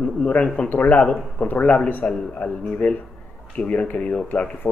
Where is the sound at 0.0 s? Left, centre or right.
Centre.